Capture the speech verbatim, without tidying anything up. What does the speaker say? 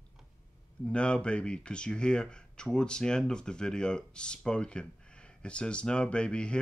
Now, baby, because you hear towards the end of the video spoken. It says, now, baby, here.